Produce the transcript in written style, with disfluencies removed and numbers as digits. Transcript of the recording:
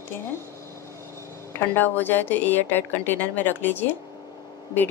हैं। ठंडा हो जाए तो air tight container में रख लीजिए।